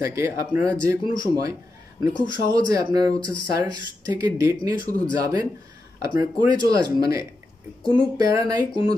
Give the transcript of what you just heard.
থাকে, আপনারা যে কোনো সময় মানে খুব সহজে আপনারা হচ্ছে স্যারের থেকে ডেট নিয়ে শুধু যাবেন, আপনারা করে চলে আসবেন, মানে কোনো প্যারা নাই, কোনো।